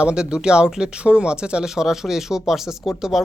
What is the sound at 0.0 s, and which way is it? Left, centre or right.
Speech, right.